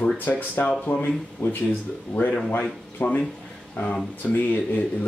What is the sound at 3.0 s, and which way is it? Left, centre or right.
Speech, left.